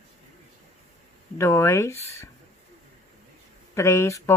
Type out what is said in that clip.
2, 3